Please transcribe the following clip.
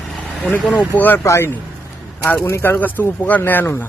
উনি কোনো উপকার পায়নি, আর উনি কারোর কাছ থেকে উপকার নেনও না।